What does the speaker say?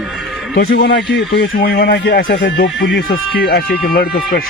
تُہۍ چھِو وَنان کہِ تُہۍ ٲسِو وۄنۍ وَنان کہِ اَسہِ ہسا دوٚپ پُلیٖسَس کہِ اَسہِ چھِ أکِس لٔڑکَس پٮ۪ٹھ۔